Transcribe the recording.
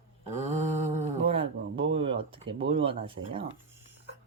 뭐라고, 뭘 어떻게, 뭘 원하세요?